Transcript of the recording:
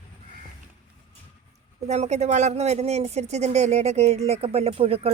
നമുക്കിത് വളർന്നു വരുന്നതനുസരിച്ച് ഇതിന്റെ ഇലയുടെ കീഴിലൊക്കെ വല്ല പുഴുക്കൾ.